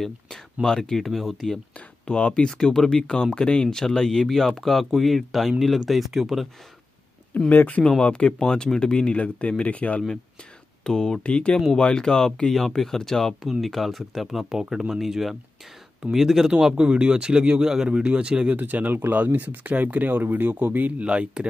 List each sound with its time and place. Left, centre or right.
0.0 s speech: centre
2.0 s speech: left
2.4 s speech: centre
7.3 s speech: left
8.0 s speech: left
10.8 s speech: centre
16.5 s speech: centre
18.5 s speech: right
21.0 s speech: right